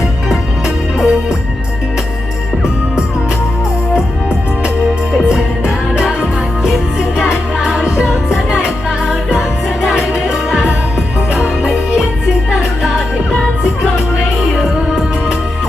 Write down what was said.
ก็เธอน่ารักมากคิดถึงได้เปล่าชอบเธอได้เปล่ารักเธอได้หรือเปล่าก็มันคิดถึงตลอดให้บ้านเธอคงไม่อยู่